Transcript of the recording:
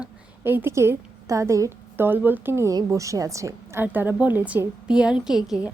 এইদিকে তাদের দলবলকে নিয়ে বসে আছে আর তারা বলে যে পিআরকে।